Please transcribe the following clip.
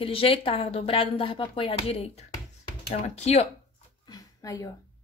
Aquele jeito, tava dobrado, não dava pra apoiar direito. Então, aqui, ó. Aí, ó.